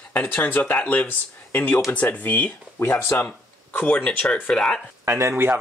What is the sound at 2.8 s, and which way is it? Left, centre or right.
Speech, left.